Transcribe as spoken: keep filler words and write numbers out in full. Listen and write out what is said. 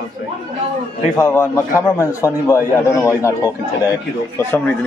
Three five one. My cameraman's funny, but I don't know why he's not talking today. For some reason.